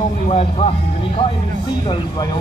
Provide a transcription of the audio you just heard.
Normally wears glasses and he can't even see those rails.